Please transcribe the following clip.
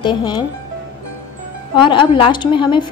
हैं। और अब लास्ट में हमें।